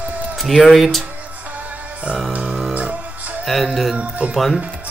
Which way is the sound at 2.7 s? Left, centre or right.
Right.